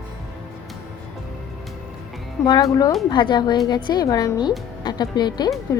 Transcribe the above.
বড়াগুলো ভাজা হয়ে গেছে, এবার আমি একটা প্লেটে তুলে।